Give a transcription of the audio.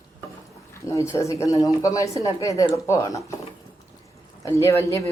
എന്ന് വിശ്വസിക്കുന്നു. ന്യൂ കമേഴ്സിനൊക്കെ ഇത് എളുപ്പമാണ്. വലിയ വലിയ.